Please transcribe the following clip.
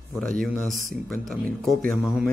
Por allí unas 50.000 copias más o menos.